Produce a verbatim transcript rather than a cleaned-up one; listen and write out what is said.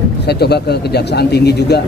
Saya coba ke Kejaksaan Tinggi juga.